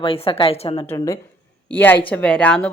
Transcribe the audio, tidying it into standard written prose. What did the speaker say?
പൈസ ഒക്കെ അയച്ചു തന്നിട്ടുണ്ട്. ഈ ആഴ്ച വരാമെന്ന്.